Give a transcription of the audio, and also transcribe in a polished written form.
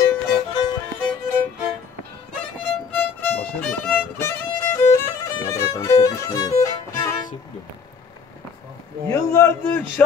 Masaya dokunuyor. Ya da tam sıkışmıyor. Sıkmıyor. Yıllardır.